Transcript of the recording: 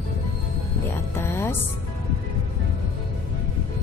Di atas.